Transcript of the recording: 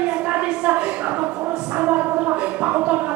Tabisa, ama kono salvar kurba, pauta.